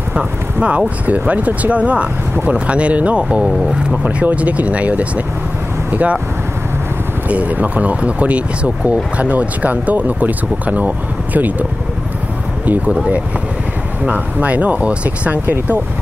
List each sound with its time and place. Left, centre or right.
0.1 s speech: right
7.2 s speech: right
12.6 s speech: right
12.9 s speech: right